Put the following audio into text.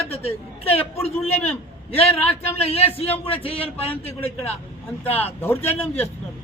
ఇట్లా ఎప్పుడు చూడలే మేము. ఏ రాష్ట్రంలో ఏ సీఎం కూడా చేయని పని అంతా కూడా ఇక్కడ అంత దౌర్జన్యం చేస్తున్నారు.